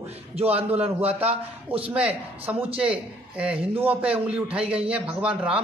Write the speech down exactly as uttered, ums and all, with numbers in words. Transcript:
जो आंदोलन हुआ था उसमें समूचे हिंदुओं पे उंगली उठाई गई है। भगवान राम।